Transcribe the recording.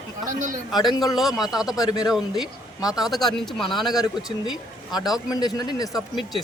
అడంగల్లో మా తాత పేరు మీద ఉంది. మా తాతగారి నుంచి మా నాన్నగారికి వచ్చింది. ఆ డాక్యుమెంటేషన్ అంటే నేను సబ్మిట్ చేశాను.